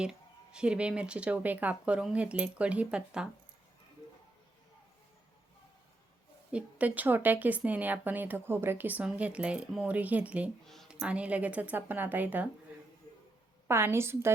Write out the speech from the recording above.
हिरवे मिरचीचे उभे काप करून घेतले, कढीपत्ता. इथं छोट्या किसणीने आपण इथं खोबरं किसून घेतलं आहे, मोहरी घेतली आणि लगेचच आपण आता इथं पाणीसुद्धा.